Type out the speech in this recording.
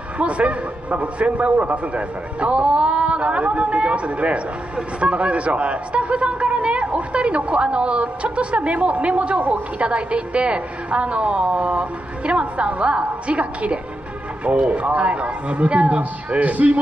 もう多分先輩オーラ出すんじゃないですかね。おー、なるほどね。出てました、出てました。そんな感じでしょう。スタッフさんからね、お二人のちょっとしたメモ情報をいただいていて、平松さんは字が綺麗。おお。はい。で、